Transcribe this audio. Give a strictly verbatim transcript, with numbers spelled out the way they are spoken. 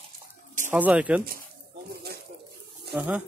Таза экен. Аха.